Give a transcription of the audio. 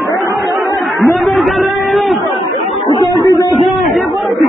Murder कर रहे हैं लोग, सिक्योरिटी देख रहे हैं।